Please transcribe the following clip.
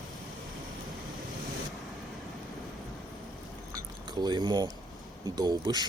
Клеймо Довбиш.